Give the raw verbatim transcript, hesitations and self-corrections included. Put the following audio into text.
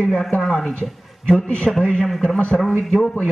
व्याकरणानि च ज्योतिष भैषं कर्म सर्वविद्योपयो।